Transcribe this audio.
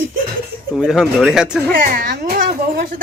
তুমি যখন ধরে আছো। হ্যাঁ, আমিও বৌমার সাথে।